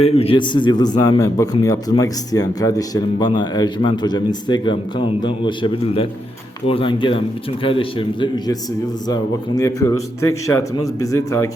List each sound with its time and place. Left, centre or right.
0.0 s a man's voice: left
9.6 s a man's voice: centre